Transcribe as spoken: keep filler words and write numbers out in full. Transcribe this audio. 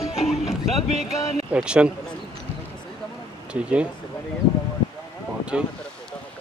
Action. ठीक है, okay.